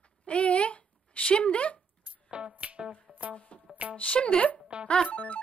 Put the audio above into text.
Şimdi? Şimdi? Ha.